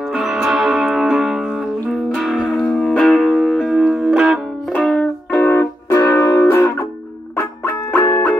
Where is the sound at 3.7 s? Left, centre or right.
Centre.